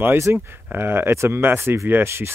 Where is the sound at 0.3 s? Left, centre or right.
Right.